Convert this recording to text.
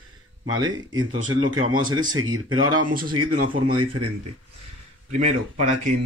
¿Vale? Y entonces lo que vamos a hacer es seguir, pero ahora vamos a seguir de una forma diferente. Primero, para que